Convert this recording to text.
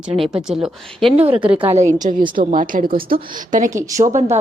నేపథ్యంలో ఎన్నో రకరకాల ఇంటర్వ్యూస్లో మాట్లాడుకొస్తూ తనకి శోభన్ బాబు.